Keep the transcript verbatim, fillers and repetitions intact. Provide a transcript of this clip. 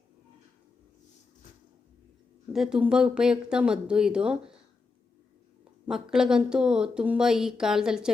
ಅಂದರೆ ತುಂಬ ಉಪಯುಕ್ತ ಮದ್ದು ಇದು. ಮಕ್ಳಿಗಂತೂ ತುಂಬ ಈ ಕಾಲದಲ್ಲಿ.